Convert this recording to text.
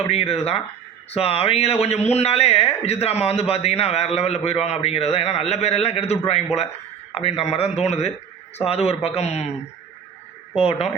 அப்படிங்கிறது தான். ஸோ அவங்கள கொஞ்சம் 3 நாளே விசித்ராமா வந்து பார்த்தீங்கன்னா வேறு லெவலில் போயிடுவாங்க அப்படிங்கிறது தான். ஏன்னா நல்ல பேரெல்லாம் கெடுத்து விட்ருவாங்க போல் அப்படின்ற மாதிரி தான் தோணுது. ஸோ அது ஒரு பக்கம் போகட்டும்.